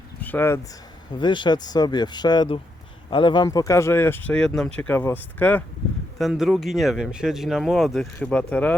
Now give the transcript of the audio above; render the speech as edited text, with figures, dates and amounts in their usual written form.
Wszedł, wyszedł sobie, wszedł. Ale wam pokażę jeszcze jedną ciekawostkę. Ten drugi, nie wiem, siedzi na młodych chyba teraz.